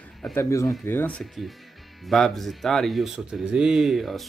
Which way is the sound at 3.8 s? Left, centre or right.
Centre.